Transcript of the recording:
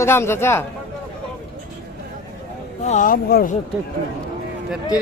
দাম চাচা? আম গাছের 33।